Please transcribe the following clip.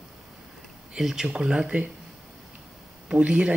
El chocolate pudiera.